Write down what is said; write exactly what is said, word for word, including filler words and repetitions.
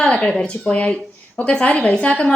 అక్కడ గడిచిపోయాయి. ఒకసారి వైశాఖ.